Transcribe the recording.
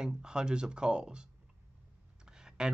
Hundreds of calls. And